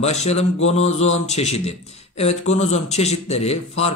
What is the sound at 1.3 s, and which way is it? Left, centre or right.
A man's voice, centre.